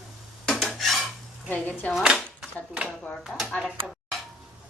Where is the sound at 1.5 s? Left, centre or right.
Left.